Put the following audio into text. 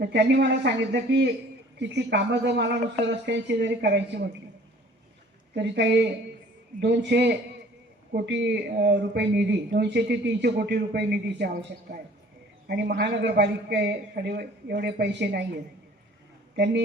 तर त्यांनी मला सांगितलं की तिथली कामं जर मला नुसतं रस्त्यांची जरी करायची म्हटली तरी काही 200 कोटी रुपये निधी, 200 ते 300 कोटी रुपये निधीची आवश्यकता आहे आणि महानगरपालिकेकडे एवढे पैसे नाही आहेत. त्यांनी.